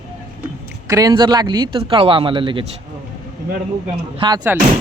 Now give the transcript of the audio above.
Crane जर लागली तर कळवा आम्हाला लगेच. मॅडम काय म्हणते? हा, चालेल.